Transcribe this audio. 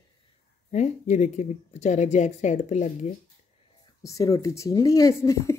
हैं। ये देखिए, बेचारा जैक साइड पे लग गया, उससे रोटी छीन ली है इसने।